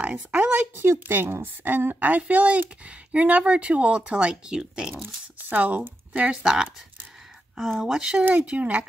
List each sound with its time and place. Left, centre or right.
0.0 s speech: right
0.7 s speech: right; by 4.9 s centre
5.5 s speech: right
6.4 s speech: centre
7.8 s speech: centre
8.3 s speech: right